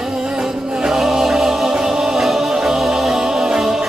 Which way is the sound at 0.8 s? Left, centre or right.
Centre.